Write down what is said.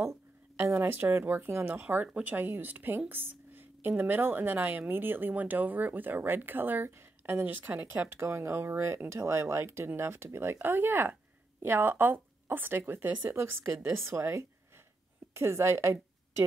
And then I started working on the heart, which I used pinks in the middle, and then I immediately went over it with a red color, and then just kind of kept going over it until I liked it enough to be like, oh yeah, I'll stick with this. It looks good this way. Because I did